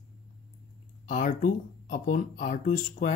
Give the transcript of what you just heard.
R2 upon R2 square.